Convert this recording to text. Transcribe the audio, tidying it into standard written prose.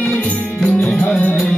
Hari.